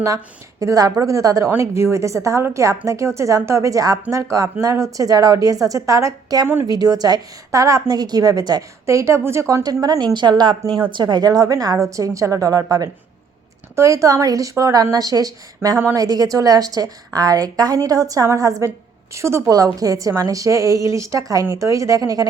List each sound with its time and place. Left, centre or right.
0.6 s a woman's voice: right
6.7 s a woman's voice: right
8.9 s a woman's voice: right
9.6 s a woman's voice: right
10.0 s a woman's voice: right